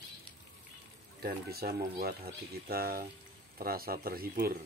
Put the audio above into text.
Dan bisa membuat hati kita terasa terhibur.